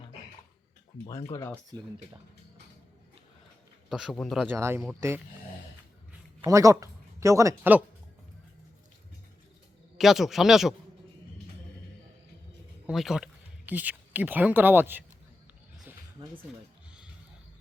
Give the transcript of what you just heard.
খুব ভয়ঙ্কর আওয়াজ ছিল কিন্তু এটা। দর্শক বন্ধুরা, যারা এই মুহূর্তে, ও মাই গড, কে ওখানে? হ্যালো, কে আছো? সামনে আসো। ও মাই গড, কি কি ভয়ঙ্কর আওয়াজ। শোনা গেছে ভাই?